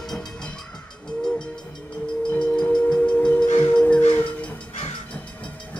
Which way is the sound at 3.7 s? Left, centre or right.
Centre.